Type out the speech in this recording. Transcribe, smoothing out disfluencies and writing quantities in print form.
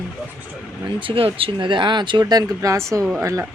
మంచిగా వచ్చింది అదే. చూడడానికి బ్రాసో అలా.